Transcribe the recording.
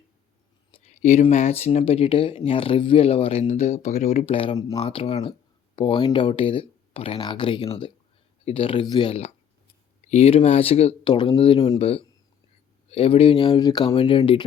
ഈ ഒരു മാച്ചിനെ പറ്റിയിട്ട് ഞാൻ റിവ്യൂ അല്ല പറയുന്നത്, പകരം ഒരു പ്ലെയറെ മാത്രമാണ് പോയിൻ്റ് ഔട്ട് ചെയ്ത് പറയാൻ ആഗ്രഹിക്കുന്നത്. ഇത് റിവ്യൂ അല്ല. ഈ ഒരു മാച്ച് തുടങ്ങുന്നതിന് മുൻപ് എവിടെയോ ഞാനൊരു കമൻറ്റ് കണ്ടിട്ടുണ്ട്.